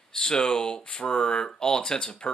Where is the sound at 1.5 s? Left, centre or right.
Left.